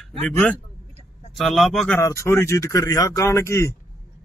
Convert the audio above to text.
Rib चल आपा घर, छोरी जिद कर रही है गान की।